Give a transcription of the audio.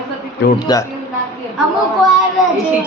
જોરદાર. અમુક વાર.